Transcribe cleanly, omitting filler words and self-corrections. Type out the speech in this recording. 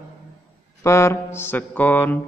per sekon.